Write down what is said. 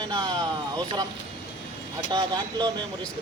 అవసరం. అట్టా దాంట్లో మేము రిస్క్.